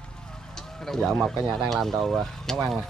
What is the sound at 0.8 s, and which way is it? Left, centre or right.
Speech, centre.